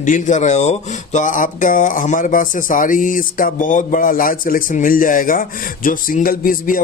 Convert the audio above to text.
Deal कर रहे हो तो आपका हमारे पास से साड़ी इसका बहुत बड़ा लार्ज कलेक्शन मिल जाएगा, जो सिंगल पीस भी।